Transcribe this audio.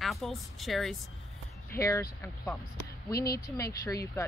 Apples, cherries, pears, and plums. We need to make sure you've got